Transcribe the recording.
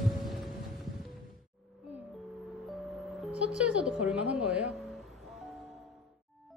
서초에서도 걸을만 한 거예요?